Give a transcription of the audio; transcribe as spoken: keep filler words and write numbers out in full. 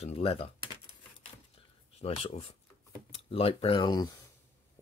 And leather. It's a nice sort of light brown.